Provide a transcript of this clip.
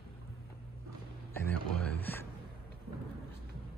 And it was.